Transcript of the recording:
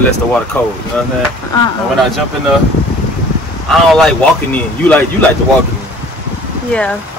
Unless the water cold, you know what I'm saying? Uh-uh. And when I jump in there, I don't like walking in. You like to walk in. Yeah.